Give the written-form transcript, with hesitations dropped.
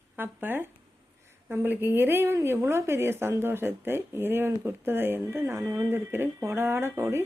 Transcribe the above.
அப்போ நம்மளுக்கு இறைவன் எவ்வளோ பெரிய சந்தோஷத்தை இறைவன் கொடுத்ததை என்று நான் உணர்ந்திருக்கிறேன். கோடான கோடி.